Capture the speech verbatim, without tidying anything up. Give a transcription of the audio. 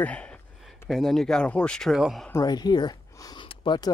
And then you got a horse trail right here. But uh,